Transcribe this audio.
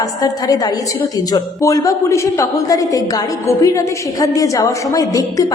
রাস্তার ধারে দাঁড়িয়েছিল তিনজন। পোলবা পুলিশের টহলদারিতে গাড়ি গভীর রাতে সেখান দিয়ে যাওয়ার সময় দেখতে।